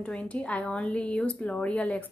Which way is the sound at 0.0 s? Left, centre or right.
Centre.